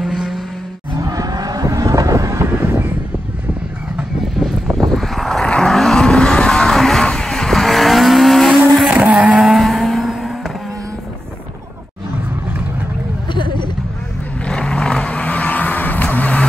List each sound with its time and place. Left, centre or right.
0.0 s vehicle: centre
1.7 s vehicle: right
2.5 s vehicle: right
4.4 s vehicle: centre
6.8 s music: centre
7.1 s vehicle: centre
8.9 s vehicle: right
9.3 s vehicle: centre
9.7 s vehicle: centre
14.4 s vehicle: centre